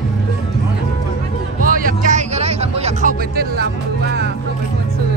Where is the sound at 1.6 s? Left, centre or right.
Right.